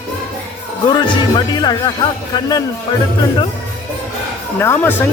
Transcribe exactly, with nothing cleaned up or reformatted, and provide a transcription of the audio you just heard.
குருஜி மடியில் அழகா கண்ணன் படுத்துண்டு நாம.